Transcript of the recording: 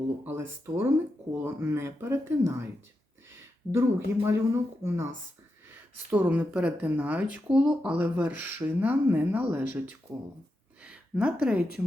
Але сторони коло не перетинають. Другий малюнок у нас сторони перетинають коло, але вершина не належить колу. На третьому